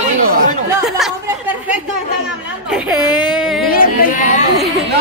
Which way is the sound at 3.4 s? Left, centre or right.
Centre.